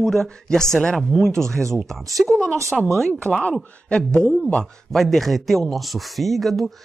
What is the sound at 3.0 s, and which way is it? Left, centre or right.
Speech, centre.